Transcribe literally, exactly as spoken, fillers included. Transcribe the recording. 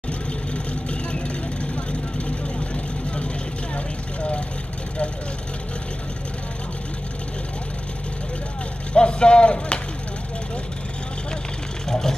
Soutěžící na místa, připravte se. Pozor!